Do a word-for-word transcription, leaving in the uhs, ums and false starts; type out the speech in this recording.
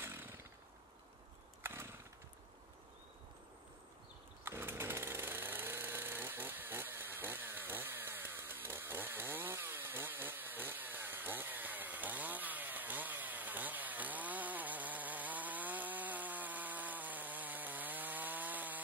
(no speech)